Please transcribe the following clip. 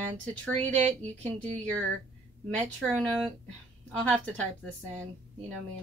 And to treat it, you can do your Metronidazole. I'll have to type this in. You know me.